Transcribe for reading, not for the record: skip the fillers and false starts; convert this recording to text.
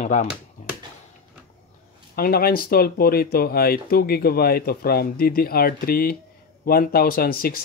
RAM. Ang naka-install po rito ay 2 GB of RAM DDR3 1600.